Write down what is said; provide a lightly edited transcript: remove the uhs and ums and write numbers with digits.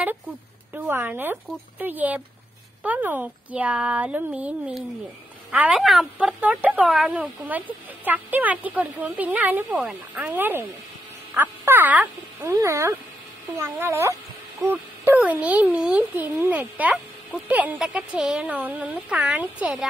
കുട്ടുവാണ്. കുട്ടു എപ്പോ നോക്കിയാലും മീൻ മീൻ മീൻ. അവൻ അപ്പുറത്തോട്ട് പോകാൻ നോക്കുമ്പോ ചട്ടി മാറ്റി കൊടുക്കുമ്പോ പിന്നെ അവന് പോകണ്ട, അങ്ങനെയാണ്. അപ്പ ഇന്ന് ഞങ്ങള് കുട്ടുവിന് മീൻ തിന്നിട്ട് കുട്ടു എന്തൊക്കെ ചെയ്യണോന്നൊന്ന് കാണിച്ചു തരാം.